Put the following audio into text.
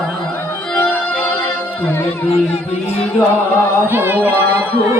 তুমি বিরহ।